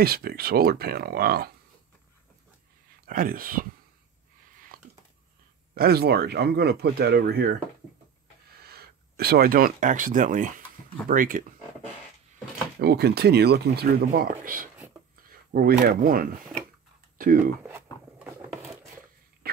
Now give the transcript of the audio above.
Nice big solar panel. Wow. That is large. I'm going to put that over here so I don't accidentally break it. And we'll continue looking through the box where we have 1, 2,